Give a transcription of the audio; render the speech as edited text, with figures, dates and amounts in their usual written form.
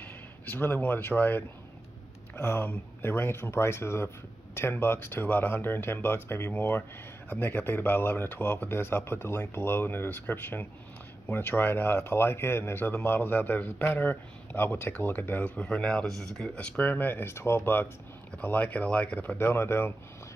Just really wanted to try it. They range from prices of 10 bucks to about 110 bucks, maybe more. I think I paid about 11 or 12 for this. I'll put the link below in the description. Want to try it out. If I like it and there's other models out there that's better, I will take a look at those. But for now, this is a good experiment. It's 12 bucks. If I like it, I like it. If I don't, I don't.